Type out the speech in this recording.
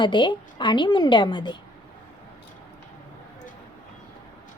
मध्ये आणि मुंड्यामध्ये.